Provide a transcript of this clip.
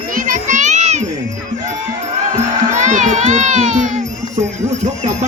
แม่ จะเป็นจุดที่ส่งผู้ชกกลับบ้าน